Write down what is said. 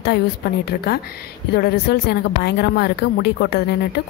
தான் யூஸ் பண்ணிகிட்ருக்கேன். இதோட ரிசல்ட்ஸ் எனக்கு பயங்கரமாக இருக்குது. முடி கொட்டுறது நின்றுட்டு.